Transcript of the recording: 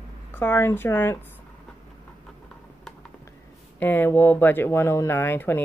Car insurance. And wall budget 109.28.